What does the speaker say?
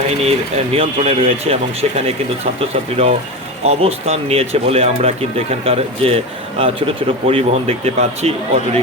বাহিনীর নিয়ন্ত্রণে রয়েছে এবং সেখানে কিন্তু ছাত্রছাত্রীরাও অবস্থান নিয়েছে বলে আমরা কিন্তু এখানকার যে ছোট ছোট পরিবহন দেখতে পাচ্ছি, অটো।